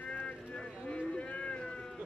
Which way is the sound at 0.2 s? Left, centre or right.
Left.